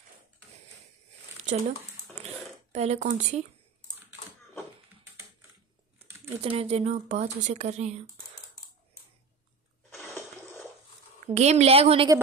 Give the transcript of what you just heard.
चलो पहले कौन सी, इतने दिनों बाद उसे कर रहे हैं। गेम लैग होने के।